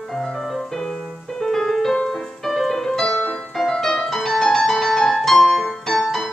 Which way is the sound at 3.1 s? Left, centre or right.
Left.